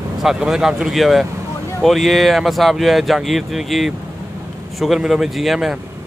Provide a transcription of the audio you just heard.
साथ का काम शुरू किया हुआ है। और ये अहमद साहब जो है जहांगीर की शुगर मिलों में GM है।